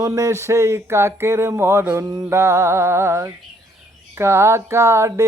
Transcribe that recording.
শোনে সেই কাকের মরণ ডাক। কাকা।